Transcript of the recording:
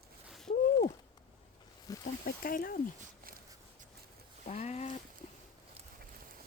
อู้ บ่ต้องไปไกลแล้วนี่ ป๊าด